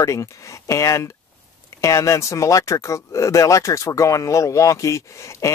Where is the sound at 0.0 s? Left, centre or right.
Left.